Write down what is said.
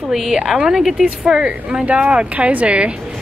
I want to get these for my dog, Kaiser.